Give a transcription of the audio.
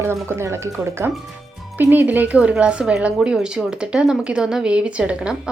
നമുക്കൊന്ന് ഇളക്കി കൊടുക്കാം. പിന്നെ ഇതിലേക്ക് ഒരു ഗ്ലാസ് വെള്ളം കൂടി ഒഴിച്ചു കൊടുത്തിട്ട് നമുക്കിതൊന്ന് വേവിച്ചെടുക്കണം.